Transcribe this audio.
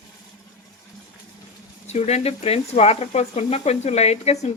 చూడండి friends, water పోసుకుంటున్నా. కొంచెం లైట్గా.